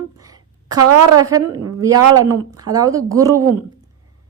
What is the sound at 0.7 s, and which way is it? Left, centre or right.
Speech, right.